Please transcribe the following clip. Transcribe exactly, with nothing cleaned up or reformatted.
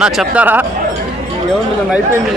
చెప్తారా? ఏముంది, అయిపోయింది.